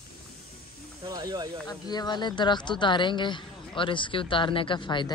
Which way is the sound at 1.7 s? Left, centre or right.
Centre.